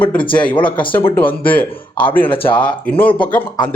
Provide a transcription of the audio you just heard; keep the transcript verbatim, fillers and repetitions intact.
அடிபட்டுருச்சே, இவ்வளோ கஷ்டப்பட்டு வந்து அப்படின்னு நினச்சா, இன்னொரு பக்கம் அந்த.